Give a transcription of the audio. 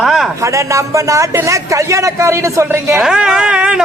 அட நம்ம நாட்டுல கல்யாணக்காரின்னு சொல்றீங்க.